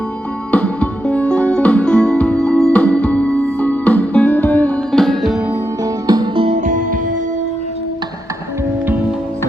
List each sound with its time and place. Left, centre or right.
0.5 s music: left
2.7 s music: left
4.9 s music: centre
5.8 s music: right